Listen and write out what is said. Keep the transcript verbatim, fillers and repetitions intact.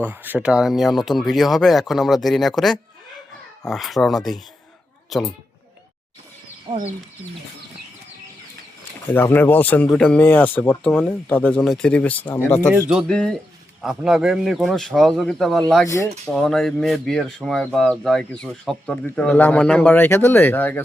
সেটা নিয়ে নতুন ভিডিও হবে। এখন আমরা দেরি না করে আহ, রওনা দিই, চলুন। এই যে আপনি বলছেন দুইটা মেয়ে আছে বর্তমানে, তাদের জন্য থ্রি পিস আমরা তো এমনি যদি আপনাকে এমনি কোনো সহযোগিতা বা লাগে, তখন এই মেয়ে বিয়ের সময় বা যাই কিছু সপ্তাহ দিতে পারবে তাহলে আমার নাম্বার রেখে দিলে। দেখা গেছে।